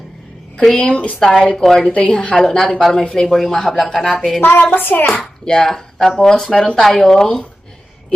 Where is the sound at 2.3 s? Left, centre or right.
Centre.